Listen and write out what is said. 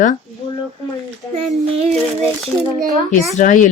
భూలోకమంతా ఇశ్రాయేలు.